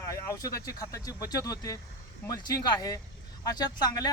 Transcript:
औषधाची खताची बचत होते, मल्चिंग आहे. अशा चांगल्या.